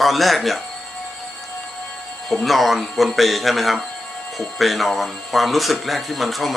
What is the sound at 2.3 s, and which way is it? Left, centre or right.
Speech, centre.